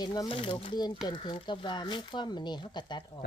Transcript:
ห็นว่ามันดกดื่นจนถึงกับว่ามีความมันนี่ เฮาก็ตัดออก